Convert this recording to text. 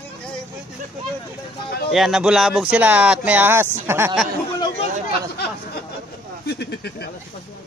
Yan, nabulabog sila at may ahas.